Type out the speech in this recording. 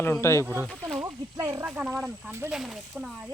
ఉంటాయి ఇప్పుడు. నువ్వు గిట్ల ఎర్ర కనబడను, కండ్లు ఏమైనా పెట్టుకున్నావా అది?